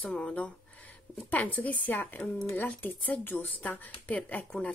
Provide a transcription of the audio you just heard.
Modo. Penso che sia l'altezza giusta per, ecco, una.